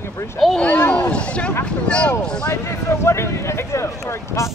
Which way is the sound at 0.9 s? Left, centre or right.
Left.